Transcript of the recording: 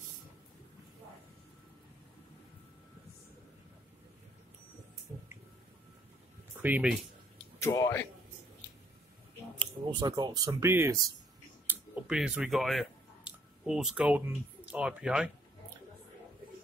Creamy, dry. I've also got some beers. What beers we got here? Hall's Golden IPA.